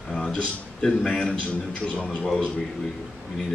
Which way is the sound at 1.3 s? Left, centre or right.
Left.